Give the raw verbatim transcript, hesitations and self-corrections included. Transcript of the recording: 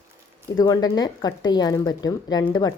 ഇതുകൊണ്ട് തന്നെ കട്ട് ചെയ്യാനും പറ്റും. രണ്ട്.